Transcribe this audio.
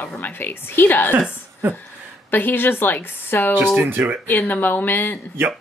Over my face. He does. But he's just like so just into it. In the moment. Yep.